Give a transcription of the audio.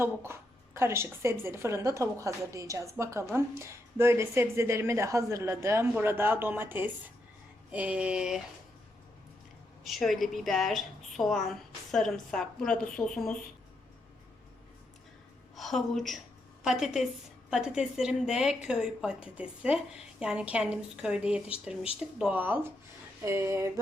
Tavuk, karışık sebzeli fırında tavuk hazırlayacağız. Bakalım. Böyle sebzelerimi de hazırladım. Burada domates, şöyle biber, soğan, sarımsak. Burada sosumuz havuç, patates. Patateslerim de köy patatesi. Yani kendimiz köyde yetiştirmiştik. Doğal.